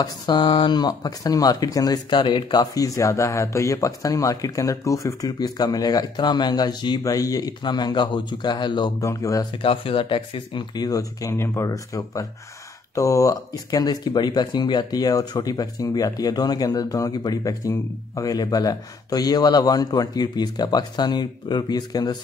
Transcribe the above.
Pakistani market के अंदर इसका रेट काफ़ी ज़्यादा है। तो ये पाकिस्तानी मार्केट के अंदर 250 रुपीज़ का मिलेगा। इतना महंगा जी भाई, ये इतना महंगा हो चुका है लॉकडाउन की वजह से। काफ़ी ज़्यादा टैक्सेस इंक्रीज़ हो चुके हैं इंडियन प्रोडक्ट्स के ऊपर। तो इसके अंदर इसकी बड़ी पैकेजिंग भी आती है और छोटी पैकेजिंग भी आती है, दोनों के अंदर दोनों की बड़ी पैकेजिंग अवेलेबल है। तो ये वाला 120 रुपीज़ का, पाकिस्तानी रुपीज़ के अंदर।